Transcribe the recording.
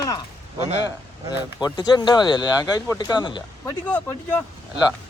ഒന്ന് പൊട്ടിച്ചുണ്ടേ മതിയല്ലേ, ഞങ്ങൾക്ക് അതിൽ പൊട്ടിക്കണമെന്നില്ല. പൊട്ടിക്കോ പൊട്ടിച്ചോ. അല്ല.